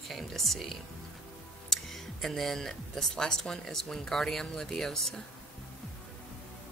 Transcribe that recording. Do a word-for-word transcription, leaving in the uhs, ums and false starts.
Came to see. And then this last one is Wingardium Leviosa.